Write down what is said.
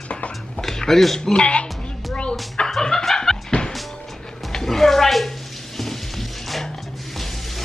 I just spoon. Gross. You're right.